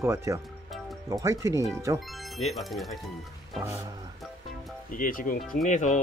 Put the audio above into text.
것 같아요. 이거 화이트닝이죠? 네, 맞습니다. 화이트닝입니다. 와. 이게 지금 국내에서